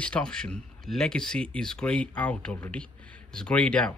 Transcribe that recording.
Option, legacy is grayed out already. It's grayed out.